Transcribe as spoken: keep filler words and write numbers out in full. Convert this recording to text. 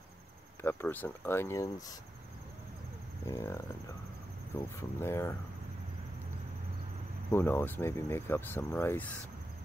Peppers and onions, and go from there. Who knows, maybe make up some rice.